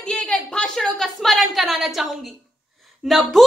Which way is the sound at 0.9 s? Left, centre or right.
Centre.